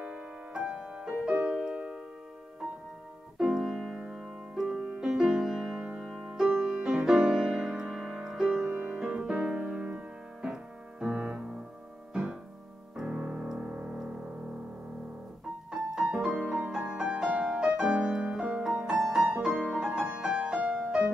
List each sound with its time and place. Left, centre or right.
0.0 s music: centre
3.3 s music: centre
5.9 s music: centre
9.1 s piano: centre
12.9 s piano: centre
13.2 s music: centre
15.7 s music: centre